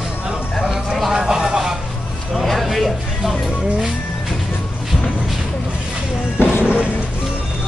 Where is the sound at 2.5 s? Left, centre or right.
Centre.